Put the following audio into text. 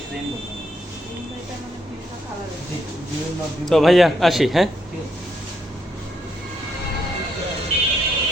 তো ভাইয়া আসি, হ্যাঁ।